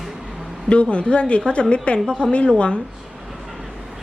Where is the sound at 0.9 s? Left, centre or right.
Left.